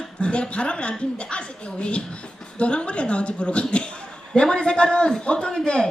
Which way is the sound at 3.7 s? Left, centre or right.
Left.